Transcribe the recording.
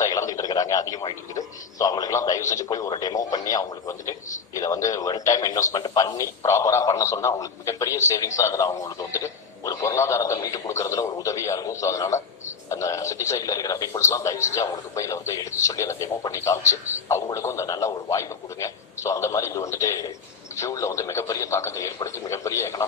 இழந்துட்டு இருக்கிறாங்க, அதிகமாயிட்டு இருக்குது. ஸோ அவங்களுக்குலாம் தயவு செஞ்சு போய் ஒரு டெமோ பண்ணி அவங்களுக்கு வந்துட்டு இதை வந்து one time investment பண்ணி ப்ராப்பரா பண்ண சொன்னா அவங்களுக்கு மிகப்பெரிய சேவிங்ஸ் அதுல அவங்களுக்கு வந்துட்டு ஒரு பொருளாதாரத்தை மீட்டு கொடுக்கறதுல ஒரு உதவியா இருக்கும். ஸோ அதனால அந்த சிட்டி சைட்ல இருக்கிற பீப்புள்ஸ் எல்லாம் தயவு செஞ்சு அவங்களுக்கு போய் இதை வந்து எடுத்து சொல்லி அதை டெமோ பண்ணி காமிச்சு அவங்களுக்கும் இந்த நல்ல ஒரு வாய்ப்பு கொடுங்க. ஸோ அந்த மாதிரி இது வந்துட்டு ஃபியூல்ல வந்து மிகப்பெரிய தாக்கத்தை ஏற்படுத்தி மிகப்பெரிய எக்கனாமிக்.